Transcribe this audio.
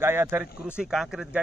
ગાય આધારિત કૃષિ, કાંકરેજ ગાય.